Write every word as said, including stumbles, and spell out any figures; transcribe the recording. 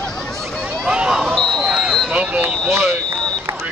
Fumble on the play.